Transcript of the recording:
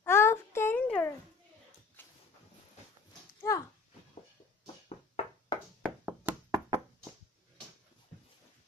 Of calendar. Yeah.